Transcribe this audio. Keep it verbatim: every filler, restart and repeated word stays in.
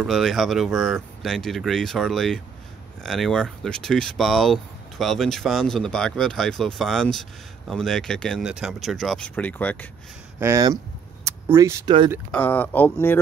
Really have it over ninety degrees hardly anywhere. There's two Spal twelve inch fans on the back of it, high flow fans, and when they kick in the temperature drops pretty quick. Um, Reese did uh, alternator.